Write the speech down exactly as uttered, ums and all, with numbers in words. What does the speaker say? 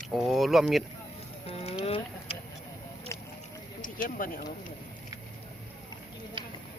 โอ้ร่วมมิตร อืม มันสิเข้มบ่เนี่ยเอาลงเลย